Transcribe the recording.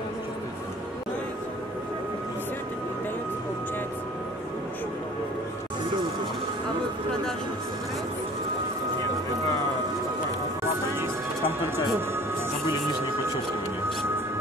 И все это передается, получается. А вы в продажу собираетесь? Нет, это такой есть. Там только забыли нижнее подчеркивание.